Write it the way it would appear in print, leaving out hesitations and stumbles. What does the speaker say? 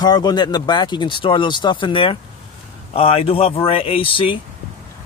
Cargo net in the back. You can store a little stuff in there. You do have rear AC.